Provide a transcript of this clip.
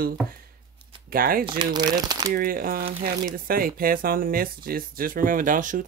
Guide you whatever spirit have me to say. Pass on the messages. Just remember, don't shoot.